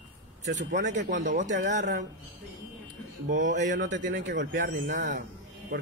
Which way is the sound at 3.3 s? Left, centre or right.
Right.